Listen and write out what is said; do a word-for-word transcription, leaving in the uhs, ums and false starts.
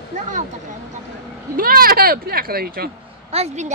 Nu, altă că nu. Bă, pleacă de aici. Azi bine.